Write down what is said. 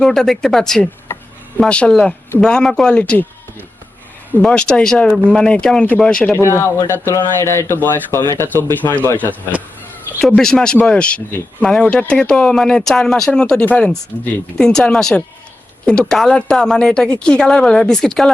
গরুটা দেখতে পাচ্ছি, মাশাআল্লাহ, ব্রাহ্মা কোয়ালিটি। বয়সটা হিসাব মানে কেমন কি বয়স এটা বলবেন? ওটার তুলনায় এটা একটু বয়স কম, এটা 24 মাস বয়স আছে ভাই। 24 মাস বয়স। জি। মানে ওটার থেকে তো মানে 4 মাসের মতো ডিফারেন্স। জি জি। 3-4 মাসের। কিন্তু কালারটা মানে এটাকে কি কালার বলে? Biscuit colour.